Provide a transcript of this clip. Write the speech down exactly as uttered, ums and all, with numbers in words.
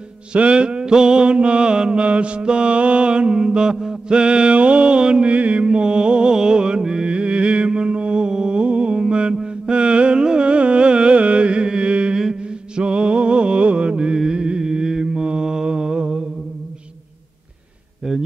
Σε τον Αναστάντα Θεόν ημών υμνούμεν, ελέησον ημάς.